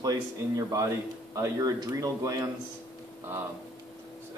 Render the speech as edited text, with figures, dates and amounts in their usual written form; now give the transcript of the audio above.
Place in your body. Your adrenal glands.